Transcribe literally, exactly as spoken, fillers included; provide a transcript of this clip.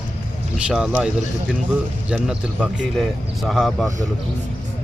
இன்ஷா அல்லாஹ் இதற்கு பின்பு ஜன்னத்தில் பக்கீலே சஹாபாக்களுக்கும்.